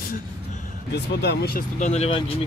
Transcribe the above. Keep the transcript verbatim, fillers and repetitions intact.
Господа, мы сейчас туда наливаем.